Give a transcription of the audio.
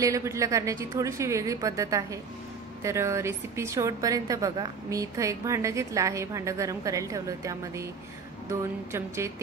पिठलं करण्याची थोडीशी वेगळी पद्धत आहे, तर रेसिपी शेवटपर्यंत बघा. मी इथं एक भांडं घेतलं आहे, भांडं गरम करायला ठेवलं, त्यामध्ये 2 चमचे.